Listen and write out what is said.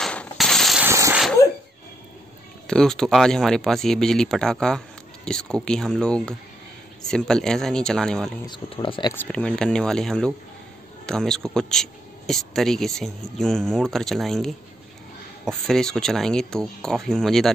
तो दोस्तों आज हमारे पास ये बिजली पटाखा, जिसको कि हम लोग सिंपल ऐसा नहीं चलाने वाले हैं, इसको थोड़ा सा एक्सपेरिमेंट करने वाले हैं हम लोग। तो हम इसको कुछ इस तरीके से यूँ मोड़ कर चलाएंगे और फिर इसको चलाएंगे तो काफ़ी मज़ेदार।